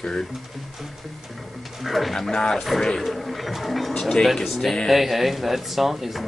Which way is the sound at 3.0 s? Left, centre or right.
Centre.